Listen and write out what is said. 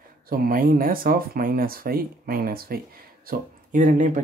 So minus of minus 5 minus 5. So இது ரெண்டையும் இப்போ.